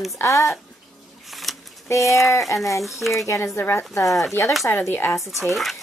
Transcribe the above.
Up there, and then here again is the other side of the acetate.